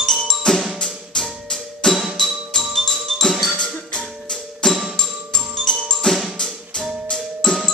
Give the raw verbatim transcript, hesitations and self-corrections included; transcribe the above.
(no speech)